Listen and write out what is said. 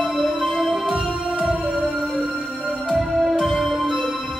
(no speech)